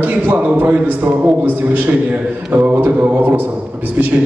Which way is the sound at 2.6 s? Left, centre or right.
Right.